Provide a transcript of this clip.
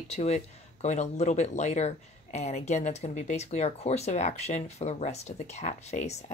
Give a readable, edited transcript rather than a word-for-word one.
To it, going a little bit lighter. And again, that's going to be basically our course of action for the rest of the cat face.